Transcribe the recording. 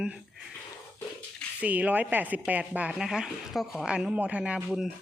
488 บาทนะคะ ก็ขออนุโมทนาบุญ